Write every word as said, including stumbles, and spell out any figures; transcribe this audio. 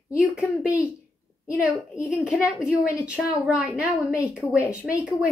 You can be, you know, you can connect with your inner child right now and make a wish. Make a wish.